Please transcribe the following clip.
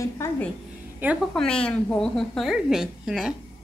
Fazer. Eu tô comendo bolo com sorvete, né?